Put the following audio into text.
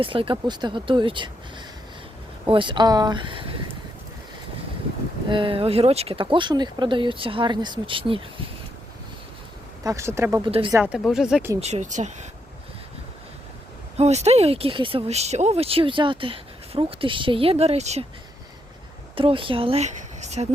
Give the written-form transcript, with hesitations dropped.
Кислої капусти готують. Ось, а огірочки також у них продаються гарні, смачні. Так що треба буде взяти, бо вже закінчуються. Ось, та й якихось овочі взяти. Фрукти ще є, до речі, трохи, але все одно.